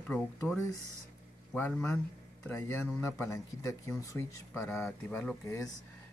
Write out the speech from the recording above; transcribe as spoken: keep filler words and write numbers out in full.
Reproductores Walkman traían una palanquita aquí, un switch para activar lo que es.